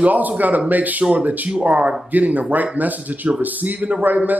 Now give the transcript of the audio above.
You also got to make sure that you are getting the right message, that you're receiving the right message.